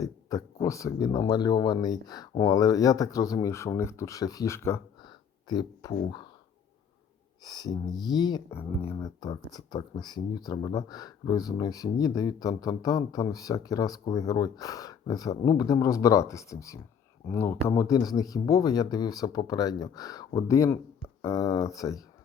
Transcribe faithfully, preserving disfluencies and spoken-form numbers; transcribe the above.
Тако собі намальований. О, але я так розумію, що в них тут ще фішка типу сім'ї. Ні, не так, це так, на сім'ю треба, да? Герой з одної сім'ї дають тан-тан-тан, тан всякий раз, коли герой. Ну, будемо розбиратися з цим всім. Ну, там один з них імбовий, я дивився попередньо. Один е, цей.